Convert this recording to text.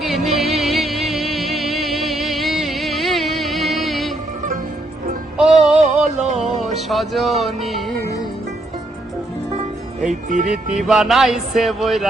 ও লো সজনী, এই পিরিতি বানাইছে বৈরা।